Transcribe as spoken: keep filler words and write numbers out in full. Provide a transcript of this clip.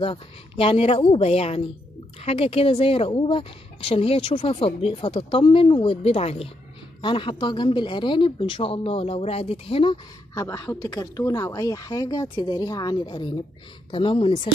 يعني رقوبه، يعني حاجة كده زي رقوبه عشان هي تشوفها فتطمن وتبيض عليها. أنا حطاها جنب الارانب، ان شاء الله لو رقدت هنا هبقى أحط كرتونة أو اي حاجة تداريها عن الارانب. تمام. وننساش.